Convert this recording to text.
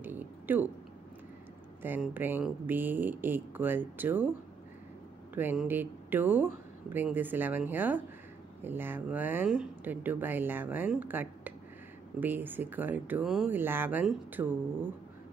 22. Then bring B equal to 22. Bring this 11 here. 11, 22 by 11, cut. B is equal to 11, 2.